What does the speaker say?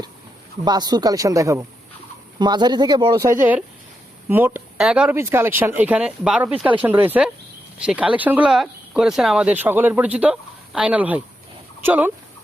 বাছুর কালেকশন দেখাবো। মাঝারি থেকে বড় সাইজের মোট 11 পিস কালেকশন, এখানে 12 পিস কালেকশন রয়েছে। সেই কালেকশনগুলো করেছেন আমাদের সকলের পরিচিত আইনাল ভাই। চলুন।